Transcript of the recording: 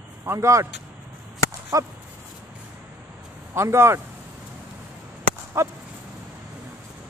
On guard. Up. On guard. Up.